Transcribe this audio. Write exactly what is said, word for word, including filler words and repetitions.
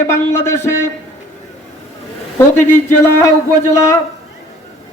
বাংলাদেশে প্রতিটি জেলা, উপজেলা।